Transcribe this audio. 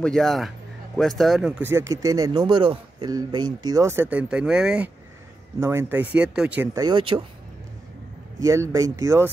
Ya cuesta verlo, inclusive aquí tiene el número, el 2279 9788 y el 22.